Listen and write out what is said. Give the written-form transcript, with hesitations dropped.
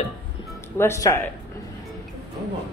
Let's try it.